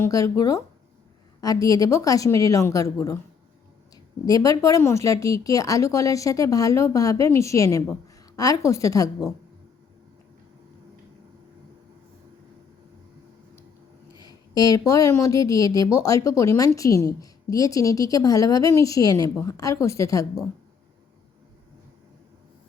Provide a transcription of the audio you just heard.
লঙ্কার গুঁড়ো আর দিয়ে দেবো কাশ্মীরি লঙ্কার গুঁড়ো। দেবার পরে মশলাটিকে আলু কলার সাথে ভালোভাবে মিশিয়ে নেব আর কষতে থাকবো। এরপর এর মধ্যে দিয়ে দেব অল্প পরিমাণ চিনি, দিয়ে চিনিটিকে ভালোভাবে মিশিয়ে নেব আর কষতে থাকবো।